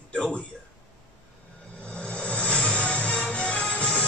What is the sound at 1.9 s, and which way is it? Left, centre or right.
Music, left.